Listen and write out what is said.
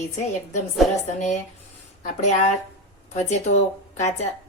છે એકદમ સરસ. અને આપણે આ ફજેતો કાચા.